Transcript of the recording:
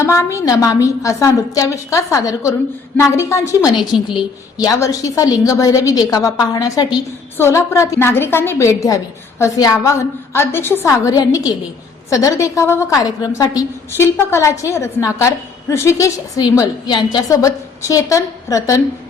नमामी नमामी असा नृत्याविष्कार सादर करून नागरिकांची मने जिंकली. यावर्षीचा लिंगभैरवी देखावा पाहण्यासाठी सोलापुरातील नागरिकांनी भेट द्यावी, असे आवाहन अध्यक्ष सागर यांनी केले. सदर देखावा व कार्यक्रमसाठी शिल्पकलाचे रचनाकार ऋषिकेश श्रीमल यांच्यासोबत चेतन रतन.